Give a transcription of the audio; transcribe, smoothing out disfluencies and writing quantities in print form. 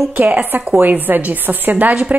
Que é essa coisa de sociedade.